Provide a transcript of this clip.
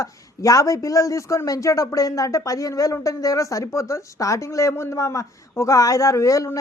50 పిల్లలు తీసుకొని పెంచేటప్పుడు ఏంటంటే 15,000 ఉంటే నీ దగ్గర సరిపోతుంది. స్టార్టింగ్లో ఏముంది మామ, ఒక 5-6 వేలు.